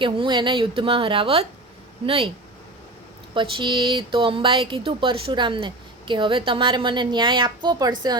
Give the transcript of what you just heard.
કે હું એને યુદ્ધમાં હરાવત નહીં. પછી તો અંબાએ કીધું પરશુરામને કે હવે તમારે મને ન્યાય આપવો પડશે.